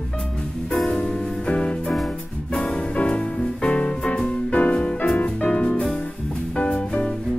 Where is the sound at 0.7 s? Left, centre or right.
Centre.